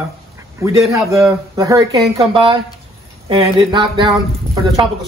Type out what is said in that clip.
We did have the hurricane come by and it knocked down, or the tropical